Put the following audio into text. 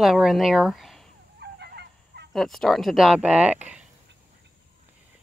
Flower in there that's starting to die back.